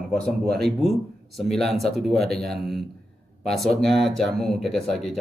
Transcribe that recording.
0 2000 912 dengan passwordnya jamu TTSG.